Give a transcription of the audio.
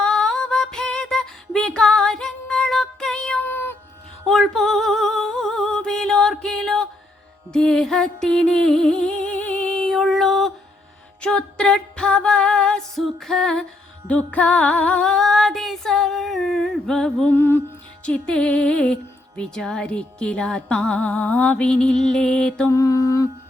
ഭാവഭേദ വികാരങ്ങളൊക്കെയും ഉൾപൂവിലോർക്കിലോ ദേഹത്തിനേയുള്ളൂ. ക്ഷുദ്രഭവ സുഖ ദുഃഖാദി സർവവും ചിത്തേ വിചാരിക്കിലാത്മാവിനില്ലേതും.